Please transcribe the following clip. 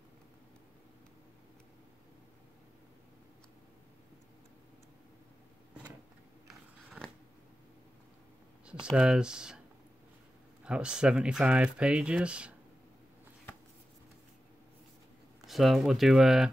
So it says about 75 pages. So we'll do a